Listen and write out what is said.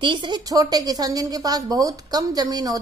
तीसरे छोटे किसान जिनके पास बहुत कम जमीन होती।